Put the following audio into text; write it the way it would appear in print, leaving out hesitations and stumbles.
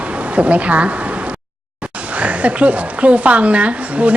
ถูกไหมคะ แต่ครูฟังนะครู